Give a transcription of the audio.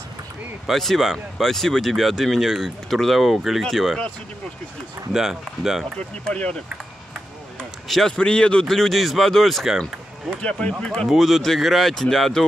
Спасибо, спасибо тебе от имени трудового коллектива. Надо убраться немножко здесь. Да, да. А тут непорядок. Сейчас приедут люди из Подольска. Вот я поэтому и готов. Будут играть, а то.